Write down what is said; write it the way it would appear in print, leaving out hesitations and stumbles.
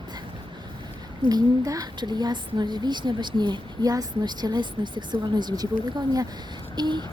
Ginda, czyli jasność wiśnia, właśnie jasność, cielesność, seksualność widzi pół tygodnia i